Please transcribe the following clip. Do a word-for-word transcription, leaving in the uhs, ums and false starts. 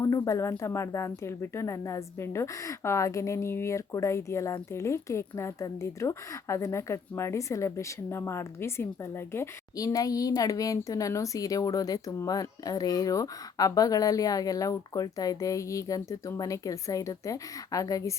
ಅವನು ಬಲವಂತ ಮಾಡ್ದ ಅಂತ ಹೇಳ್ಬಿಟ್ಟು ನನ್ನ ಹಸ್ಬೆಂಡು ಹಾಗೆಯೇ ನ್ಯೂ ಇಯರ್ ಕೂಡ ಇದೆಯಲ್ಲ ಅಂತೇಳಿ ಕೇಕ್ನ ತಂದಿದ್ದರು. ಅದನ್ನು ಕಟ್ ಮಾಡಿ ಸೆಲೆಬ್ರೇಷನ್ನ ಮಾಡಿದ್ವಿ ಸಿಂಪಲ್ಲಾಗೆ. ಇನ್ನು ಈ ನಡುವೆ ಅಂತೂ ನಾನು ಸೀರೆ ಉಡೋದೇ ತುಂಬ ರೇರು. ಹಬ್ಬಗಳಲ್ಲಿ ಹಾಗೆಲ್ಲ ಉಟ್ಕೊಳ್ತಾ ಇದ್ದೆ. ಈಗಂತೂ ತುಂಬಾ ಕೆಲಸ ಇರುತ್ತೆ, ಹಾಗಾಗಿ.